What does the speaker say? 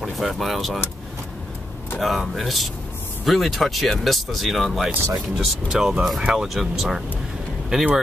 25 miles on it. And it's really touchy. I miss the xenon lights. I can just tell the halogens aren't anywhere.